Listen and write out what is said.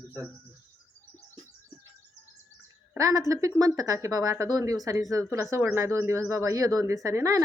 चालतं. रानातलं पीक म्हणतं का की बाबा आता 2 दिवसांनी तुला सवड नाही, 2 दिवस बाबा ये 2 दिवसांनी, नाही ना.